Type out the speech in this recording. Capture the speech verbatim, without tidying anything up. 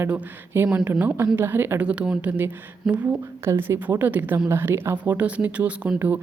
ఏమంటున్నావు అని లహరి అడుగుతూ ఉంటుంది. నువ్వు కలిసి ఫోటో దిగుదాం లహరి, ఆ ఫొటోస్ని చూసుకుంటూ.